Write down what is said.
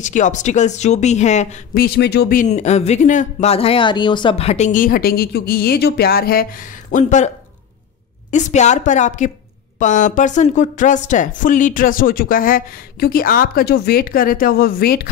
के ऑब्स्टिकल्स जो भी हैं, बीच में जो भी विघ्न बाधाएं आ रही हैं, वो सब हटेंगी हटेंगी, क्योंकि ये जो प्यार है उन पर, इस प्यार पर आपके पर्सन को ट्रस्ट है, फुल्ली ट्रस्ट हो चुका है, क्योंकि आपका जो वेट कर रहे थे वो वेट।